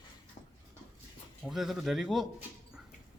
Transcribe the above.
Offset으로 내리고.